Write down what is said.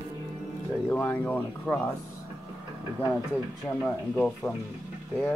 Got your line going across. You're gonna take trimmer and go from there.